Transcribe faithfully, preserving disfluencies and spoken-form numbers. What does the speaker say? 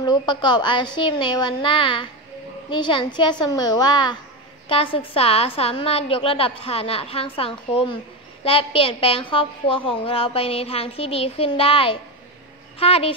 รู้ประกอบอาชีพในวันหน้า ดิฉันเชื่อเสมอว่า การศึกษาสามารถยกระดับฐานะทางสังคม และเปลี่ยนแปลงครอบครัวของเราไปในทางที่ดีขึ้นได้ ถ้าดิ